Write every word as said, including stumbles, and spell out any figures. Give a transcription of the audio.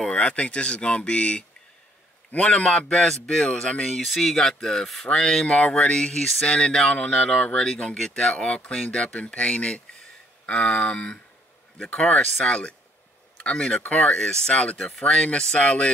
I think this is gonna be one of my best builds. I mean, you see he got the frame already. He's sanding down on that already. Gonna get that all cleaned up and painted. Um, the car is solid. I mean, the car is solid. The frame is solid.